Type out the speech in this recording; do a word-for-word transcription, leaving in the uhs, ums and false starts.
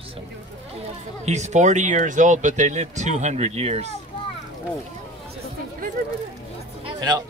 He's forty years old, but they live two hundred years. And I'll,